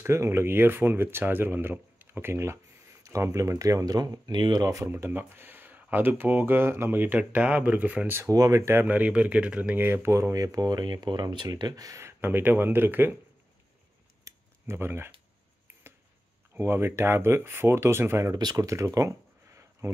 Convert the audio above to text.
உங்களுக்கு earphone with charger வந்துடும். ஓகேங்களா? காம்ப்ளிமெண்ட்ரியாக வந்துடும். New year offer மட்டும்தான். அது போக நம்மக்கிட்ட டேப் இருக்குது friends. Huawei tape நிறைய பேர் கேட்டுட்டு இருந்தீங்க, எப்போ வரும் எப்போ வரும் எப்போ வரும் அப்படின்னு சொல்லிட்டு நம்மகிட்ட வந்திருக்கு. இங்கே பாருங்கள், Huawei tab 4500 rupees கொடுத்துட்ருக்கோம்.